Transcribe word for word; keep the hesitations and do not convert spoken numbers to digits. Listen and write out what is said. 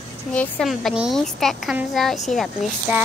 There's some bunnies that comes out. See that blue stuff?